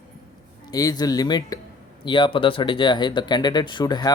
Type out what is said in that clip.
Age limit या पदासाठी जे आहे, the candidate should have.